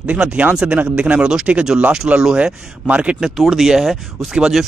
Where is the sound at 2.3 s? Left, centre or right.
Centre.